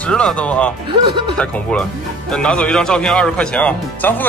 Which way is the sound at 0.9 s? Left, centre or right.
Centre.